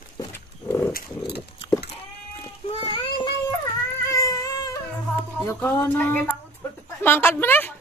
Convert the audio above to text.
Ya kono. Mangkat meneh.